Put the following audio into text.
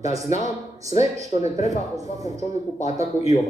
Da znam sve što ne treba o svakom čovjeku, pa tako i o.